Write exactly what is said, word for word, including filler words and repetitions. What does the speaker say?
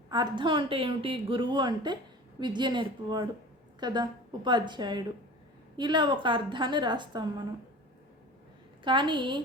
అర్థం అంటే ఏమిటి? గురువు అంటే విద్య నేర్పువాడు కదా, ఉపాధ్యాయుడు. ఇలా ఒక అర్థాన్ని రాస్తాం మనం. కానీ.